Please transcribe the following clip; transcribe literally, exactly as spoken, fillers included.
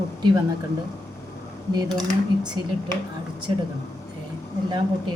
പൊട്ടി വന്നിട്ടുണ്ട്. ഇനി ഇതൊന്ന് മിക്സിയിലിട്ട് അടിച്ചെടുക്കണം. എല്ലാം പൊട്ടി.